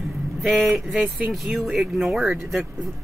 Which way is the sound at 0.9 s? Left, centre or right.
Right.